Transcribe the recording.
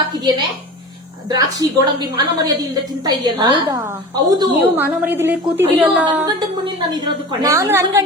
ಹಾಕಿದ್ಯೇನೆ? ದ್ರಾಕ್ಷಿ ಗೋಡಂಬಿ ಮಾನ ಮರ್ಯಾದೆ ಇಲ್ಲದೆ ತಿಂತಾ ಇದೆಯಲ್ಲ. ಹೌದಾ? ಹೌದು. ನೀವು ಮಾನ ಮರ್ಯಾದೆಲಿ ಕೂತಿದ್ದೀರಲ್ಲ. ಅಯ್ಯೋ, ನನ್ ಗಂಡನ್ ಮನೇಲಿ ನಾನು ಇದ್ರದ್ದು ಕಣೆ. ನಾನು ನನ್.